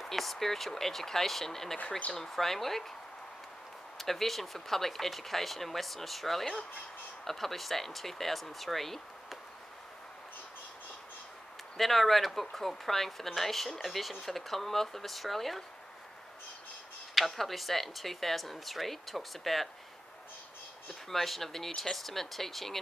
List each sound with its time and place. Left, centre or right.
0.0 s speech: centre
4.0 s speech: centre
11.7 s speech: centre
17.1 s speech: centre
21.1 s speech: centre